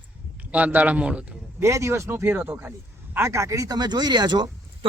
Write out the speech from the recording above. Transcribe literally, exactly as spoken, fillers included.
પાંચ દાડા મોડું હતું. બે દિવસનો ફેર હતો ખાલી. આ કાકડી તમે જોઈ રહ્યા છો. તો.